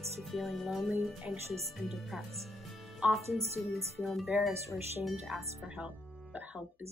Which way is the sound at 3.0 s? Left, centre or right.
Right.